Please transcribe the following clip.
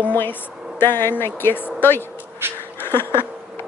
¿Cómo están? Aquí estoy.